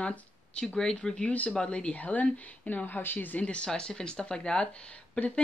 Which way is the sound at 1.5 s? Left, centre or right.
Centre.